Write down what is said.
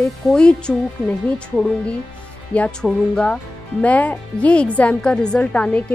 कोई चूक नहीं छोड़ूंगी या छोड़ूंगा। मैं ये एग्ज़ाम का रिज़ल्ट आने के।